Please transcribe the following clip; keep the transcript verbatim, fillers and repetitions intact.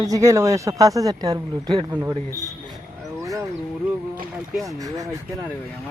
জিগাইলে একশো পাঁচ হাজার টাকার ব্লুটুথ হেডফোন পড়ে গেছে। ওরা রুরু পাইতে আমি ওরা পাইতে না রে ভাই। আমার।